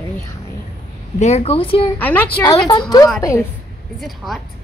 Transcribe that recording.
Very high. There goes your I'm not sure if it's hot. Toothpaste. Is it hot?